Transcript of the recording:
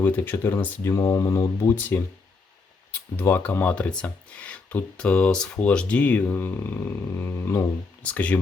В 14-дюймовому ноутбуці 2К матриця. Тут з Full HD, ну, скажімо,